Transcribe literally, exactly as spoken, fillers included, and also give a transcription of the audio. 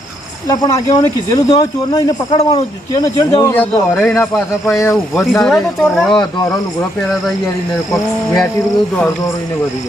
એટલે પણ આગેવાને કીધેલું તો ચોરને એને પકડવાનો છે, ચેને ચેડ જવાનું. હું યાર દોરે એના પાછા પણ એ ઊભો જ ના રે. જોયો તો ચોરને? ઓહો, દોરો લુગડો પહેર્યા તા યાર એને કોક વેટી બધું દોર દોર એને બધું.